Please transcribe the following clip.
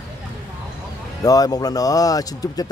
Rồi một lần nữa xin chúc cho.